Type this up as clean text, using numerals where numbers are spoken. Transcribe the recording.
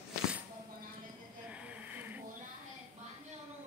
बना लेते थे, तू भोला है। बाद में।